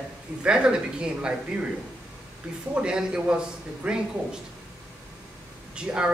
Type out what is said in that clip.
Eventually became Liberia. Before then, it was the Green Coast.